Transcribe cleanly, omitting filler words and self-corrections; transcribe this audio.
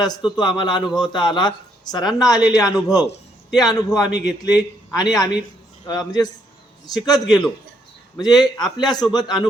असतो तो आम्हाला अनुभवता आला. सरांना आलेले अनुभव, ते अनुभव आम्ही घेतले आणि आम्ही म्हणजे शिकत गेलो. म्हणजे आपल्यासोबत अनुभव.